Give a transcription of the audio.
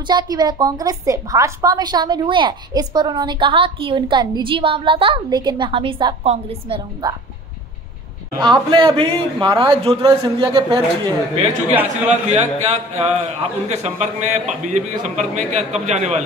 पूछा कि वह कांग्रेस से भाजपा में शामिल हुए हैं। इस पर उन्होंने कहा कि उनका निजी मामला था, लेकिन मैं हमेशा कांग्रेस में रहूंगा। आपने अभी महाराज ज्योतिरादित्य सिंधिया के पैर छुए हैं, पैर छू के आशीर्वाद लिया, क्या आप उनके संपर्क में, बीजेपी के संपर्क में क्या कब जाने वाले?